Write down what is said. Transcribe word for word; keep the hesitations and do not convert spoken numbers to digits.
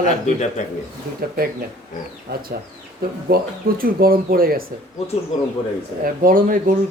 আর দুইটা প্রেগনেন্ট। দুইটা প্রেগনেন্ট। হ্যাঁ। আচ্ছা, তো গ- প্রচুর গরম পড়ে গেছে। প্রচুর গরম পড়ে গেছে। আহ, গরমে গরুর।